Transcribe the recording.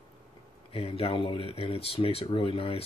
and download it, and it makes it really nice.